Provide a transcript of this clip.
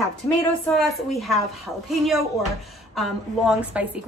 Have tomato sauce, we have jalapeno or long spicy.